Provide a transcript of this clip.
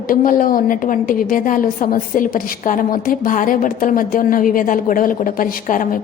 కుటుంబంలో ఉన్నటువంటి విభేదాలు, సమస్యలు పరిష్కారం అవుతాయి. భార్యాభర్తల మధ్య ఉన్న విభేదాలు, గొడవలు కూడా పరిష్కారం.